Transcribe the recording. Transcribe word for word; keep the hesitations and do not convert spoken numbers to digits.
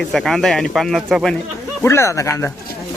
कांदा आहे आणि पन्नासचा पण आहे. कुठला दादा कांदा?